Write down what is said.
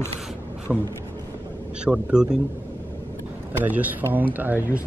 From short building that I just found. I used.